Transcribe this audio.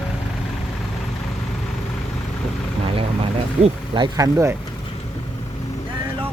มาแล้วมาแล้วอู้หลายคันด้วย